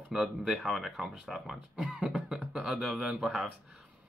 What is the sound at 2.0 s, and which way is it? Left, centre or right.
Beatboxing, centre.